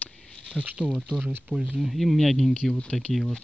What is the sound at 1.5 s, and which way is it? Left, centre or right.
Speech, centre.